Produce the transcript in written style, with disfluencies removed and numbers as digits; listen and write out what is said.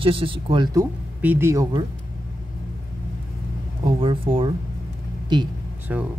Is equal to PD over 4T. So